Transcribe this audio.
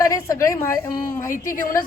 सगळी माहिती घेऊनच.